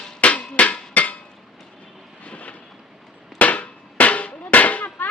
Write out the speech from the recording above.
Udah,